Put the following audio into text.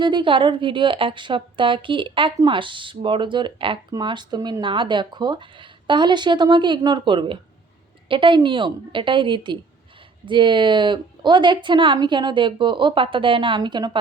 যদি কারোর ভিডিও এক সপ্তাহ কি এক মাস, বড় জোর এক মাস তুমি না দেখো, তাহলে সে তোমাকে ইগনোর করবে। এটাই নিয়ম, এটাই রীতি যে ও দেখছে না আমি কেন দেখব, ও পাত্তা দেয় না আমি কেন।